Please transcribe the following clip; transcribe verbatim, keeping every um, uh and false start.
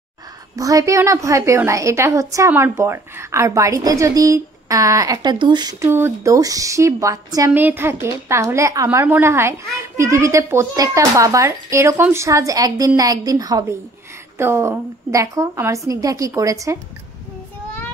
ভয় পেও না, ভয় পেও না, এটা হচ্ছে আমার বর। আর বাড়িতে যদি একটা দুষ্টু দস্যি বাচ্চা মেয়ে থাকে, তাহলে আমার মনে হয় পৃথিবীতে প্রত্যেকটা বাবার এরকম সাজ একদিন না একদিন হবেই। তো দেখো আমার স্নিগ্ধা কি করেছে।